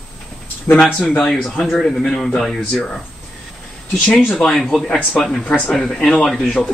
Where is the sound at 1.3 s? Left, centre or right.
Left.